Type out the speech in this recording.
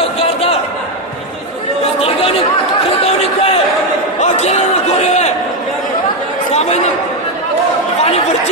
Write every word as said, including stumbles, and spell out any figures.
Гарда! Триъгълник! Триъгълник, бе! А, гледа нагоре, бе! Ставай на... Иване, върти!